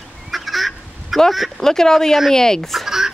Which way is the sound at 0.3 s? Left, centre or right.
Centre.